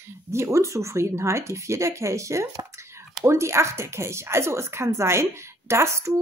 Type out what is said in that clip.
Die Unzufriedenheit, die 4 der Kelche und die 8 der Kelche. Also es kann sein, dass du